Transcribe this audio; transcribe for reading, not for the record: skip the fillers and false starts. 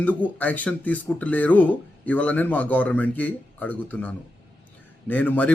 ఎందుకు యాక్షన్ తీసుకుంటలేరు? ఇవాళ నేను మా గవర్నమెంట్కి అడుగుతున్నాను. నేను మరి.